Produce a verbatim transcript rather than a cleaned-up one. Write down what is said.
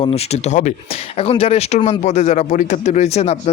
অনুষ্ঠিত হবে। এখন যারা স্টোরম্যান পদে যারা পরীক্ষার্থী রয়েছেন, আপনার।